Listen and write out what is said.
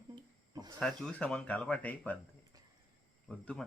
ఒకసారి చూసామనుకో అలవాటు అయిపోద్ది. వద్దు.